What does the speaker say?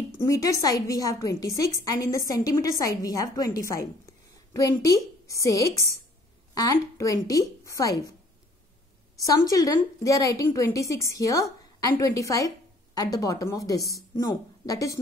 Meter side we have 26 and in the centimeter side we have 25. 26 and 25. Some children, they are writing 26 here and 25 at the bottom of this. No, that is